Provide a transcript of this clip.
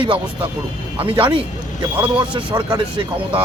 ব্যবস্থা করুক। আমি জানি যে ভারতবর্ষের সরকারের সে ক্ষমতা।